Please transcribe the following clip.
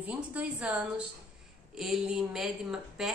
22 anos, ele mede